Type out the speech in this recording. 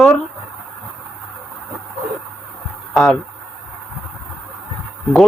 আর।